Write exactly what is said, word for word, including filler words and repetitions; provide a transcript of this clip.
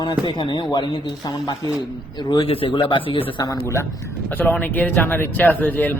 আছে এখানে ওয়ারিং এর কিছু সামান বাকি রয়ে গেছে, এগুলা বাকি গেছে সামানগুলা। আসলে অনেকের জানার ইচ্ছা আছে যে।